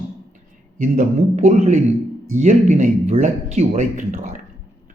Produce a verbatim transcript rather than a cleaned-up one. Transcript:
இந்த முப்பொருள்களின் இயல்பினை விளக்கி உரைக்கின்றார்.